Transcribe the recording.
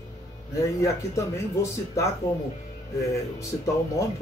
Né? E aqui também vou citar o nome.